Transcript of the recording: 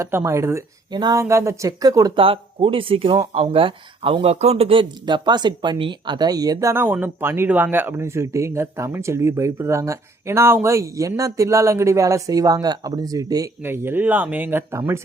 பதட்டமாயிடுது. ஏன்னா அங்கே அந்த செக்கை கொடுத்தா கூடி சீக்கிரம் அவங்க அவங்க அக்கௌண்ட்டுக்கு டெபாசிட் பண்ணி அதை எதனா ஒன்று பண்ணிடுவாங்க அப்படின்னு சொல்லிட்டு இங்கே தமிழ் செல்வி பயப்படுறாங்க. ஏன்னா அவங்க என்ன தில்லாலங்கடி வேலை செய்வாங்க அப்படின்னு சொல்லிட்டு இங்கே எல்லாமே இங்கே தமிழ்.